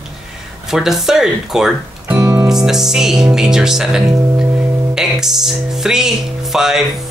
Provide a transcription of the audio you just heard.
For the third chord, it's the C major 7, X 3, 5,